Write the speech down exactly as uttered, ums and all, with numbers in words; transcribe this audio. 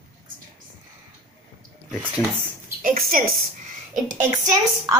Extends. Extends. It extends.